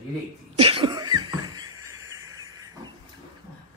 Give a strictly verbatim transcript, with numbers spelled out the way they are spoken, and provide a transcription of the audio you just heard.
I denti.